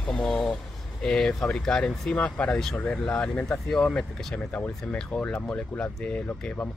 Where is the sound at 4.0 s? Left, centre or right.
Left.